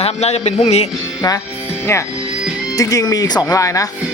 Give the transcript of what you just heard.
ครับน่าจะเป็นพรุ่งนี้นะเนี่ย จริงๆมีอีก2ลายนะ